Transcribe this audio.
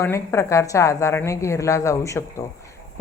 अनेक प्रकारच्या आजाराने घेरला जाऊ शकतो.